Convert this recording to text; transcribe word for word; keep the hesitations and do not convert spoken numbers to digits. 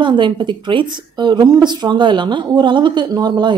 அந்த எம்பத்திக் ட்ரைட்ஸ் ரொம்ப ஸ்ட்ராங்காக இல்லாமல் ஓரளவுக்கு நார்மலாக.